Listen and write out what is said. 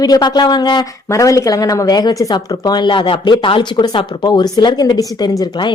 Video பார்க்கலாம் வாங்க. மரவள்ளி கிழங்கு நம்ம வேக வச்சு சாப்பிட்ருப்போம், இல்ல அதை அப்படியே தாளிச்சு கூட சாப்பிட்ருப்போம். ஒரு சிலருக்கு இந்த டிஷ் தெரிஞ்சிருக்கலாம்.